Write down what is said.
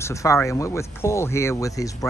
Safari, and we're with Paul here with his